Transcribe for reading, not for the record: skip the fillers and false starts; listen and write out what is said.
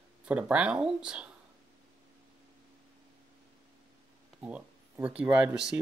For the Browns, rookie wide receiver.